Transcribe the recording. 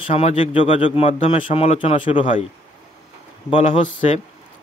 সামাজিক যোগাযোগ মাধ্যমে সমালোচনা শুরু হয়। বলা হচ্ছে,